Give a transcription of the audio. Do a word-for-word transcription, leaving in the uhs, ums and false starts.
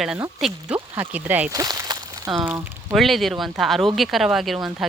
ತೆಗೆದು ಹಾಕಿದರೆ ಆಯಿತು. ಒಳ್ಳೆಯದಿರುವಂಥ ಆರೋಗ್ಯಕರವಾಗಿರುವಂಥ.